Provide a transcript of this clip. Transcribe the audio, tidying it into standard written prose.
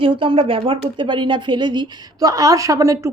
যেহেতু আমরা ব্যবহার করতে পারি না, ফেলে দিই, তো আর সাবানের।